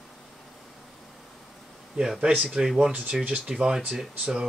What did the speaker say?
Yeah, basically 1 to 2 just divides it, so